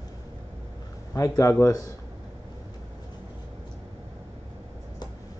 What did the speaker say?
Mike Douglas.